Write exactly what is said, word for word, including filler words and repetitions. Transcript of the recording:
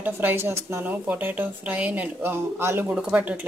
Fry చేస్తున్నాను. Potato fry నేను ఆలు ఉడకబెట్టట్లేదు.